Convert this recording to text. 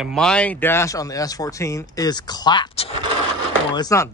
My dash on the S14 is clapped. Well, it's not